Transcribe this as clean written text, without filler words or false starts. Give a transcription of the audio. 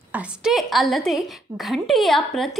ಅಷ್ಟೇ ಅಲ್ಲದೆ ಘಂಟೆಯ ಪ್ರತಿ.